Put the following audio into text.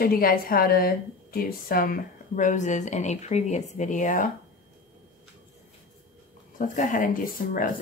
Showed you guys how to do some roses in a previous video. So let's go ahead and do some roses.